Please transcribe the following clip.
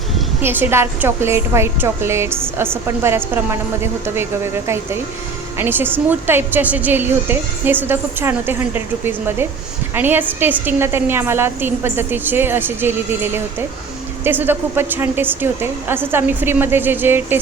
हे असे dark chocolate, white chocolates असं पण बऱ्याच प्रमाणामध्ये होतं, वेगळं वेगळं काहीतरी. आणि असे स्मूथ टाईपचे असे जेली होते, हे सुद्धा खूप छान होते 100 रुपीजमध्ये. आणि याच टेस्टिंगला त्यांनी आम्हाला तीन पद्धतीचे असे जेली दिलेले होते, ते सुद्धा खूपच छान टेस्टी होते. असंच आम्ही फ्रीमध्ये जे जे टेस्ट.